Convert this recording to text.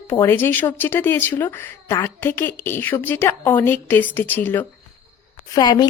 পরে যেই সবজিটা দিয়েছিল তার থেকে এই সবজিটা অনেক টেস্টি ছিল। ফ্যামিলি।